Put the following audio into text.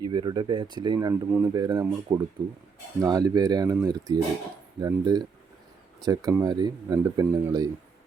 ഇവരുടെ ബാച്ചിൽ 2-3 പേരെ നമ്മൾ കൊടുത്തു. 4 പേരെയാണ് നിർത്തിയത്. 2 ചെക്കന്മാരെയും 2 പെണ്ണുങ്ങളെയും.